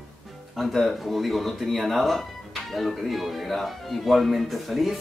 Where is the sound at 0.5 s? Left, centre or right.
Centre.